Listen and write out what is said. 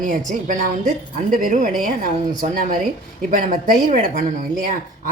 பண்ணியாச்சு. இப்போ நான் வந்து அந்த வெறும் வடையை நான் உங்களுக்கு சொன்ன மாதிரி இப்போ நம்ம தயிர் வடை பண்ணணும் இல்லையா?